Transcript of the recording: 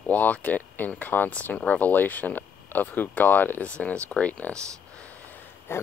Walk in constant revelation of who God is in His greatness.